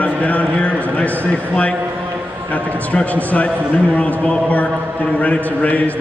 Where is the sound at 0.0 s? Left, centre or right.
Left.